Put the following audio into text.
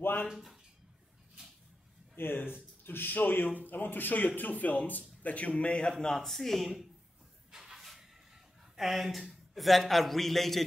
One is to show you, I want to show you two films that you may have not seen and that are related.